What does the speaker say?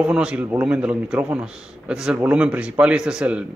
Y el volumen de los micrófonos. Este es el volumen principal y este es el